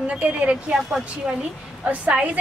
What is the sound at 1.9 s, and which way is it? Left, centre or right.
Speech, right.